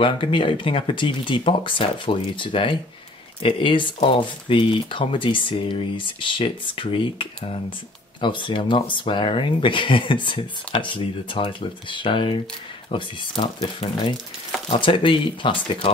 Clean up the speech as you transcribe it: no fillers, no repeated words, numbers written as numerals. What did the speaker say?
Well, I'm going to be opening up a DVD box set for you today. It is of the comedy series Schitt's Creek, and obviously I'm not swearing because it's actually the title of the show, obviously spelt differently. I'll take the plastic off.